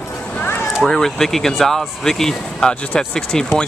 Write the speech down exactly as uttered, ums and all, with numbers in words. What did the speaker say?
We're here with Vicky Gonzalez. Vicky uh, just had sixteen points.